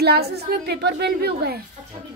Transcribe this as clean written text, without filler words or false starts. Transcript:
Glasses में paper bell भी उगा है।